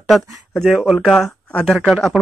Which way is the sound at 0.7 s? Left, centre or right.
Centre.